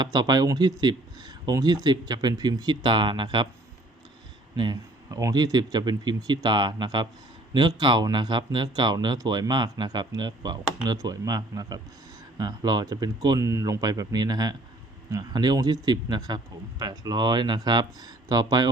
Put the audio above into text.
ต่อไปองค์ที่10องค์ที่10จะเป็นพิมพ์ขี้ตานะครับ เนี่ยองค์ที่10จะเป็นพิมพ์ขี้ตานะครับ เนื้อเก่านะครับ เนื้อเก่าเนื้อสวยมากนะครับ เนื้อเก่าเนื้อสวยมากนะครับ หล่อจะเป็นก้นลงไปแบบนี้นะฮะ อันนี้องค์ที่10นะครับผม800นะครับ ต่อไป